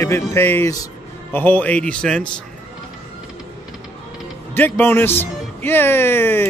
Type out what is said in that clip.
If it pays a whole 80 cents. Dick bonus. Yay!